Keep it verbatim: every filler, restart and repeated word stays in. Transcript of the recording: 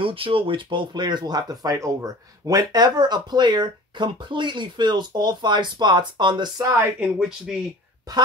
Neutral, which both players will have to fight over. Whenever a player completely fills all five spots on the side in which the